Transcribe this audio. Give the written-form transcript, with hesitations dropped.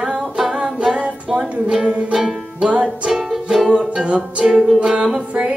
Now I'm left wondering what you're up to. I'm afraid.